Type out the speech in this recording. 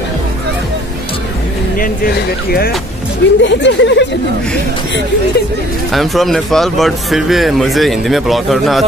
Indian celebrity है। I am from Nepal, but फिर भी मुझे हिंदी में ब्लॉग करना।